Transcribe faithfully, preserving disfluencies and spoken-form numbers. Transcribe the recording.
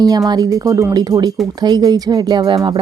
અહીંયા મારી દેખો ડુંગળી થોડી કૂક થઈ ગઈ છે, એટલે હવે આમાં આપણે.